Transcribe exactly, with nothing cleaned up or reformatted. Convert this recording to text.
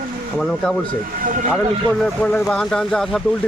আমার নাম কাবুল শেখ। আর আমি করলে করলে বাহান টাহান যা সব তো উল্টে।